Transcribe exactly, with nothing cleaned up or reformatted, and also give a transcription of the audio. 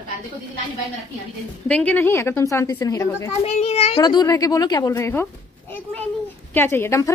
देखो दीदी line bag में रखी है, अभी देंगे। देंगे नहीं अगर तुम शांति से नहीं रहोगे। थोड़ा दूर रह के बोलो, क्या बोल रहे हो? क्या चाहिए? डम्फर।